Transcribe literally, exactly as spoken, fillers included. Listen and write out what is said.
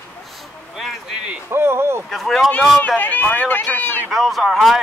Where is Didi? Because we all know that our electricity bills are high.